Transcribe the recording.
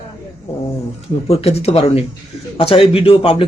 ও, তুমি পরীক্ষা দিতে পারোনি। আচ্ছা, এই ভিডিও পাবলিক।